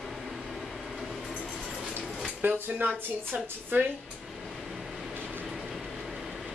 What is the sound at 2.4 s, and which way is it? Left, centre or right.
Speech, right.